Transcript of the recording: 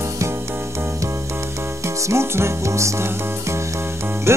Smutne usta.